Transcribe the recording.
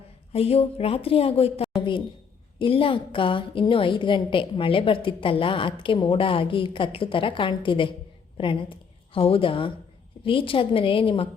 ಅಯ್ಯೋ, ರಾತ್ರಿ ಆಗೋಯ್ತಾ? ನವೀನ್, ಇಲ್ಲ ಅಕ್ಕ, ಇನ್ನೂ 5 ಗಂಟೆ. ಮಳೆ ಬರ್ತಿತ್ತಲ್ಲ, ಅದಕ್ಕೆ ಮೋಡ ಆಗಿ ಕತ್ಲು ಥರ ಕಾಣ್ತಿದೆ. ಪ್ರಣತಿ, ಹೌದಾ? ರೀಚ್ ಆದಮೇಲೆ ನಿಮ್ಮ.